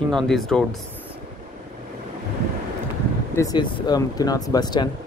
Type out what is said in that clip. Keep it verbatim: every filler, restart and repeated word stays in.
On these roads. This is um, Muktinath's bus stand.